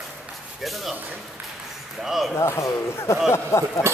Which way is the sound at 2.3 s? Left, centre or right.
Left.